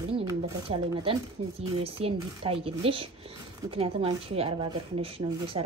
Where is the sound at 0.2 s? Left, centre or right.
Centre.